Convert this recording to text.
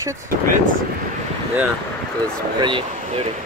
Prince? Yeah, it's pretty dirty.